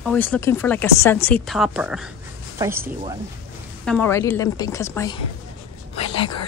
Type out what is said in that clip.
Always looking for like a Scentsy topper if I see one. I'm already limping because my leg hurts.